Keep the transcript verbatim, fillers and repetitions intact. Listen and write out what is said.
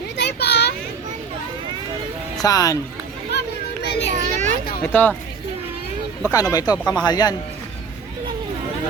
Tayo pa. Saan? Ito. Magkano ba ito? Baka mahal yan.